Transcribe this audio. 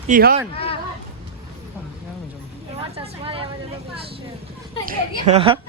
ઈહન. ચશ્મા લેવા જતો.